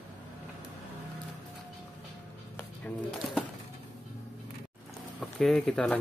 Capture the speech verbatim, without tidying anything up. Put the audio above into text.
Oke, kita lanjut.